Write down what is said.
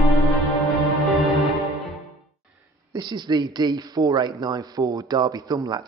This is the D4894 Derby Thumblatch